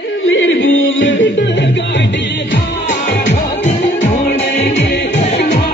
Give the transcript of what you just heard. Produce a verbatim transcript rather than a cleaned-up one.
मेरी बुलेट गाड़ी।